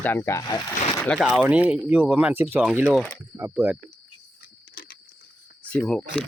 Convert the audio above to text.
จารย์กะ แล้วก็เอานี้อยู่ประมาณ 12 กิโลเอาเปิด 16